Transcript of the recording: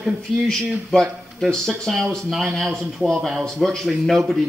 Confuse you, but there's 6 hours, 9 hours, and 12 hours. Virtually nobody